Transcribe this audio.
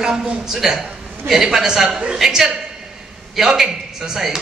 Kampung, sudah. Jadi pada saat action, ya oke, selesai.